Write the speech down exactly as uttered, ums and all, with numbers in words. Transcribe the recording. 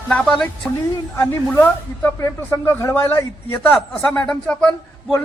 नाबालिक मुली आणि मुलं इथं प्रेमप्रसंग घडवायला इ- येतात असा मॅडमच्या पण बोलणं.